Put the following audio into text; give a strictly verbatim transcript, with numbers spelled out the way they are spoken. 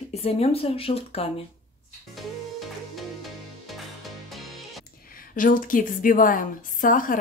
И займемся желтками. Желтки взбиваем с сахаром.